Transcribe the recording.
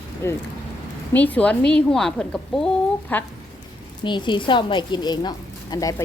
มีสวนมีหัวเพิ่นก็ปลูกผัก มีซีซ่อมไว้กินเองเนาะอันใดประ